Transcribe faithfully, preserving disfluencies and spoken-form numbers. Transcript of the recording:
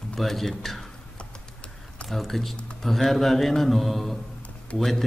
Budget، او که په غیر د هغې نه نو.